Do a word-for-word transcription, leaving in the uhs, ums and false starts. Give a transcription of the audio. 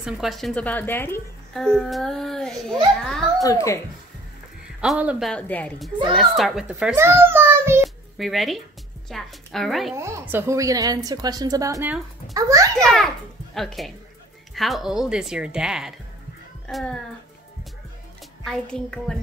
Some questions about Daddy? Uh, yeah. Okay. All about Daddy. So let's start with the first no, one. Mommy. We ready? Yeah. All right. So who are we going to answer questions about now? I want Daddy. Okay. How old is your dad? Uh, I think one.